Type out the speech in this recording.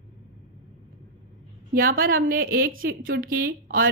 यहाँ पर हमने एक चुटकी और